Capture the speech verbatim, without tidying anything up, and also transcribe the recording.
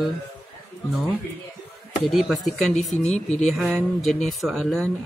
No. Jadi pastikan di sini pilihan jenis soalan.